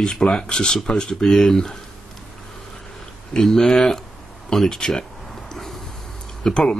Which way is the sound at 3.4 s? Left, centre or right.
Centre.